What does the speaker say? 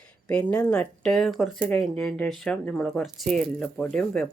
പിന്നെ നട്ട് കുറച്ച് കഴിഞ്ഞതിന് ശേഷം നമ്മൾ കുറച്ച് എല്ലുപൊടിയും.